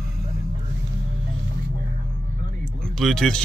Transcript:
Bluetooth.